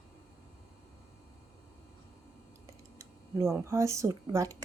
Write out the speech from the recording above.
หลวงพ่อสุดวัด